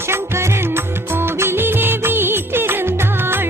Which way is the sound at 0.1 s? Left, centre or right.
Right.